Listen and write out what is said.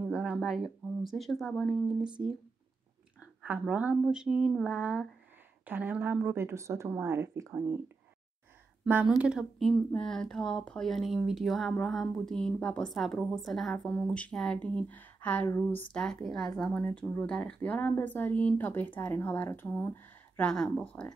می‌ذارم برای آموزش زبان انگلیسی. همراه هم باشین و channel هم رو به دوستاتون معرفی کنید. ممنون که تا پایان این ویدیو همراه هم بودین و با صبر و حوصله حرفامو گوش کردین. هر روز 10 دقیقه از زمانتون رو در اختیارم بذارین تا بهترین ها براتون رقم بخوره.